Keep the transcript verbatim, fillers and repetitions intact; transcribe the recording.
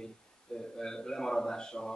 lemaradása.